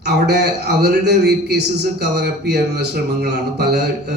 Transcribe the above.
അവിടെ അവരുടെ rape cases cover-up ചെയ്യാനുള്ള ശ്രമങ്ങളാണ് പല.